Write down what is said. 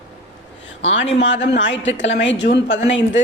ஆனி மாதம் ஞாயிற்றுக்கிழமை ஜூன் 15.